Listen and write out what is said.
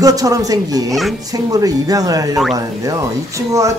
이것처럼 생긴 생물을 입양을 하려고 하는데요. 이 친구가